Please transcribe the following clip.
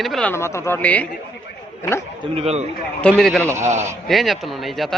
ఎన్ని పిల్లలు అన్న మొత్తం టోటల్? 9 పిల్లలు. 9 పిల్లలు. ఏం చెప్తున్నావు ఈ జత?